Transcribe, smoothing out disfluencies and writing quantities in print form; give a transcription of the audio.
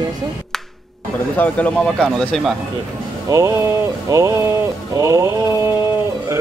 Pero tú sabes qué es lo más bacano de esa imagen. Oh, oh, oh.